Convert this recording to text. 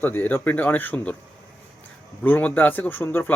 দিয়ে এটা প্রিন্ট অনেক সুন্দর, ব্লুর মধ্যে আছে, খুব সুন্দর।